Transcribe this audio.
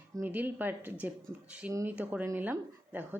Middle part যে চিহ্নিত করে নিলাম, দেখো।